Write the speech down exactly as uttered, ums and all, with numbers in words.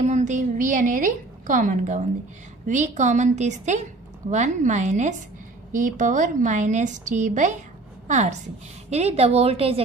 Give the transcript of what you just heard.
ఏముంది? వి అనేది కామన్గా ఉంది. వి కామన్ తీస్తే one minus e power minus t by R C. ఇది the voltage.